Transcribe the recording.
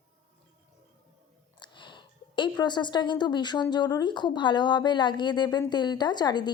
এই প্রসেসটা কিন্তু ভীষণ জরুরি, খুব ভালোভাবে লাগিয়ে দেবেন তেলটা চারিদিকে।